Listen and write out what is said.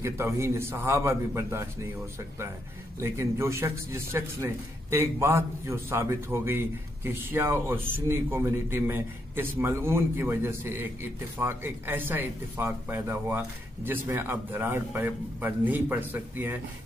कि तौहीन सहाबा भी बर्दाश्त नहीं हो सकता है। लेकिन जिस शख्स ने एक बात जो साबित हो गई कि शिया और सुन्नी कम्युनिटी में इस मलऊन की वजह से एक इत्तेफाक, एक ऐसा इत्तेफाक पैदा हुआ जिसमें अब दरार पर नहीं पड़ सकती है।